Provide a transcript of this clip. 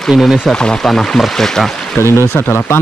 Indonesia adalah tanah merdeka dan Indonesia adalah tanah.